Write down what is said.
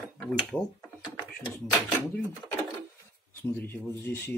выпал. Сейчас мы посмотрим. Смотрите, вот здесь.